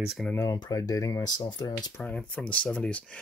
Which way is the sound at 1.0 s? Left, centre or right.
Left.